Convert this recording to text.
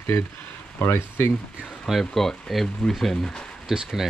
But I think I have got everything disconnected.